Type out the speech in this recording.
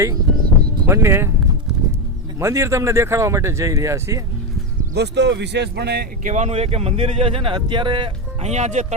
બંને મંદિર તમને દેખાડવા માટે જઈ રહ્યા છીએ. દોસ્તો, વિશેષપણે કહેવાનું એ કે મંદિર જે છે ને અત્યારે અહીંયા જે.